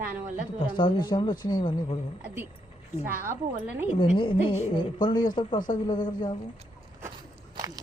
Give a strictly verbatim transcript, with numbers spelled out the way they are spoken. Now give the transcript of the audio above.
దానివల్ల దూరం ప్రసాద్ విషయంలో వచ్చినాయి ఇవన్నీ కూడా. అది జాబు వల్లనే ఇది ఇప్పుడు ఎన్ని ఎన్ని ఎప్పటి నుండి చేస్తారు ప్రసాద్ వీళ్ళ దగ్గర జాబు?